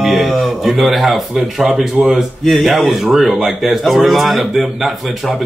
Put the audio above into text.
You know that how Flint Tropics was? Yeah, that was real. Like that storyline of them, not Flint Tropics.